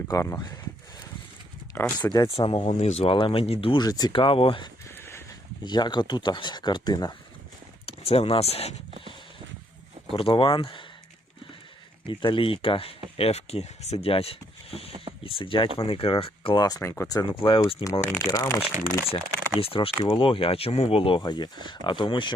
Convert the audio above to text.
Шикарно. Аж сидять з самого низу, але мені дуже цікаво, як отут картина. Це в нас кордован, італійка, ефки сидять. І сидять вони класненько. Це нуклеусні маленькі рамочки, дивіться, є трошки вологи. А чому волога є? А тому що